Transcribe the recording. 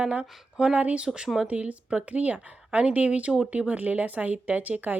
होणारी सूक्ष्मतील प्रक्रिया आणि देवीची ओटी भरलेल्या साहित्याचे काही.